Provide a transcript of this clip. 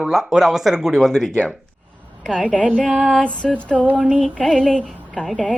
ഒരു അവസരം കൂടി വന്നിരിക്കുകയാണ്. കടലാസു തോണികളെ.